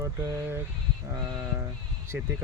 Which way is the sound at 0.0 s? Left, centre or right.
Right.